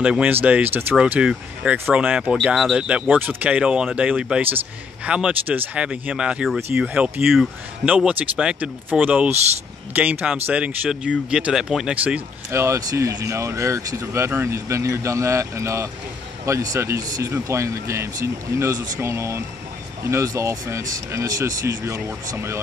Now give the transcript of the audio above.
Wednesdays to throw to Eric Frohnapfel, a guy that works with Cato on a daily basis. How much does having him out here with you help you know what's expected for those game time settings should you get to that point next season? Yeah, it's huge, you know. Eric's, he's a veteran. He's been here, done that, and like you said, he's been playing in the games. He knows what's going on. He knows the offense, and it's just huge to be able to work with somebody like